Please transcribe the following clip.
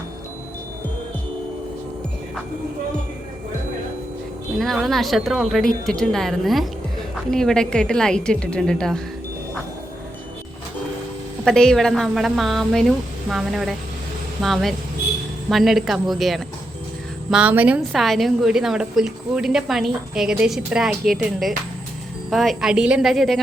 പിന്നെ നമ്മൾ നക്ഷത്രം ഓൾറെഡി ഇട്ടിട്ടുണ്ടായിരുന്നു. പിന്നെ ഇവിടെയൊക്കെ ആയിട്ട് ലൈറ്റ് ഇട്ടിട്ടുണ്ട് കേട്ടോ. അപ്പോൾ ദേ ഇവിടെ നമ്മുടെ മാമനവിടെ മാമൻ മണ്ണെടുക്കാൻ പോവുകയാണ്. മാമനും സാനുവും കൂടി നമ്മുടെ പുൽക്കൂടിന്റെ പണി ഏകദേശം ഇത്ര ആക്കിയിട്ടുണ്ട്. അപ്പോൾ അടിയിലെന്താ ചെയ്തേക്കണ?